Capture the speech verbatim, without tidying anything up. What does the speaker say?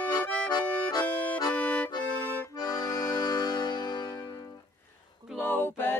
Glaube.